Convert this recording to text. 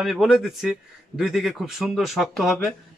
আমি বলে দিচ্ছি, দুই দিকে খুব সুন্দর শক্ত হবে।